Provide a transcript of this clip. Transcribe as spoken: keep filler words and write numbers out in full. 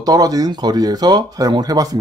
떨어진 거리에서 사용을 해봤습니다.